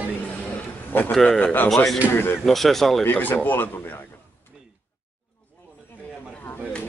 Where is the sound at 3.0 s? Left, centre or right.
Left.